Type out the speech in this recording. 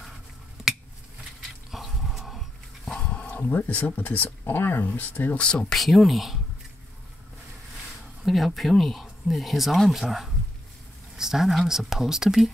What is up with his arms? They look so puny. Look at how puny his arms are. Is that how it's supposed to be?